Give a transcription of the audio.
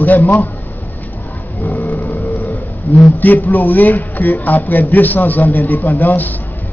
Vrèman, nou deplore ke aprè 200 zan dendepandans.